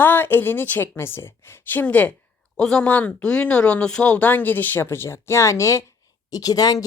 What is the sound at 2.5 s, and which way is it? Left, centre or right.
Speech, centre.